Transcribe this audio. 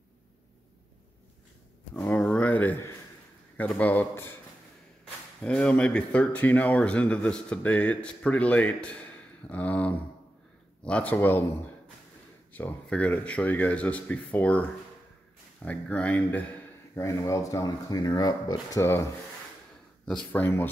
Alrighty, got about, well, maybe 13 hours into this today. It's pretty late. Lots of welding. So I figured I'd show you guys this before I grind the welds down and clean her up. But this frame was